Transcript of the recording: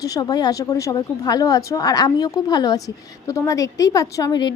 সবাই? আশা করি সবাই খুব ভালো আছো, আর আমিও খুব ভালো আছি। তো তোমরা দেখতেই পাচ্ছ আমি রেডি।